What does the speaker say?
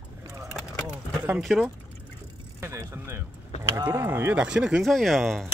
3kg? 내셨네요. 아, 그럼 이게 낚시는 근성이야.